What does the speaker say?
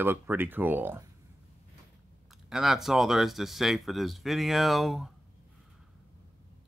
Look pretty cool. And that's all there is to say for this video.